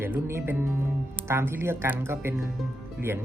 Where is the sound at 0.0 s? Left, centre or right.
Centre.